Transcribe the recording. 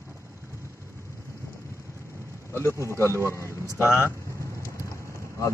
اللي طوفك اللي ورا هذا المستعمل. ها.